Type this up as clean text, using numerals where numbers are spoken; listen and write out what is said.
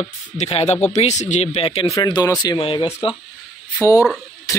दिखाया था आपको पीस, ये back and front दोनों सेम आएगा इसका। 4।